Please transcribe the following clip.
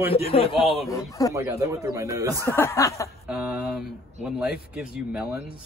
One give me all of them. Oh my god, that went through my nose. When life gives you melons,